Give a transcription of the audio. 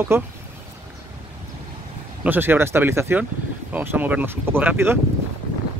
Poco. No sé si habrá estabilización. Vamos a movernos un poco rápido.